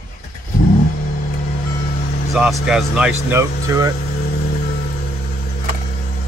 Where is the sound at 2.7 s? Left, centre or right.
Centre.